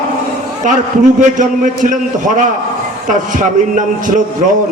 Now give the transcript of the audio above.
তার পূর্বে জন্মে ছিলেন ধরা, তার স্বামীর নাম ছিল দ্রোণ।